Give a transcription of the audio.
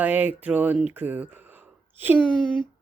그런 그 흰.